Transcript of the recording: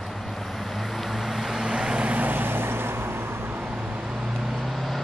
(no speech)